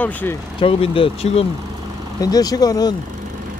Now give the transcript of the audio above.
9시 작업인데 지금 현재 시간은